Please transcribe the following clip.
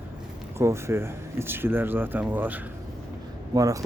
Kofe, içkilər zaten var. Maraqlı.